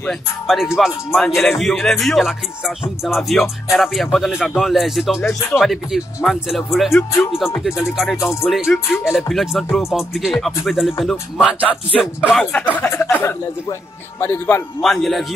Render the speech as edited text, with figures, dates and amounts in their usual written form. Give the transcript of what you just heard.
Pas de rival, man, y'a les Rio. Y'a la crise, ça shoot dans l'avion. RAP, y'a quoi dans les jetons, les jetons. Pas de pitié, man, c'est le volet. Ils t'ont piqué dans le carré, ils t'ont volé. Et les pilotes, ils sont trop compliqués. À couper dans le bendo, man, t'as touché, waouh. Pas de rival, man, y'a les Rio.